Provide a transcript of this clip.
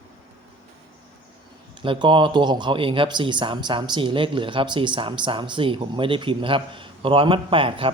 แล้วก็ตัวของเขาเองครับ 4334 เลขเหลือครับ 4334 ผมไม่ได้พิมพ์นะครับ100มัด8ครับ